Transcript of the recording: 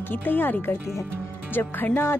की तैयारी करती है। जब खन्ना।